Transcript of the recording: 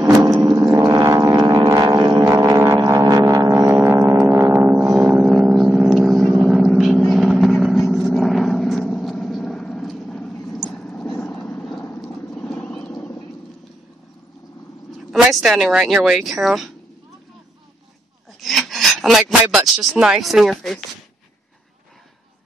Am I standing right in your way, Carol? Okay. I'm like, my butt's just nice in your face.